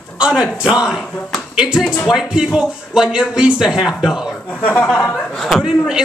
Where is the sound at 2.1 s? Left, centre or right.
Centre.